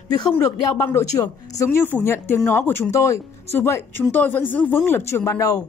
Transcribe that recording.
Việc không được đeo băng đội trưởng giống như phủ nhận tiếng nói của chúng tôi. Dù vậy, chúng tôi vẫn giữ vững lập trường ban đầu.